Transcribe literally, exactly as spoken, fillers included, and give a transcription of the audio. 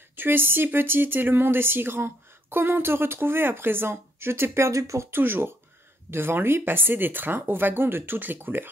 Tu es si petite et le monde est si grand. Comment te retrouver à présent? Je t'ai perdue pour toujours. Devant lui passaient des trains aux wagons de toutes les couleurs.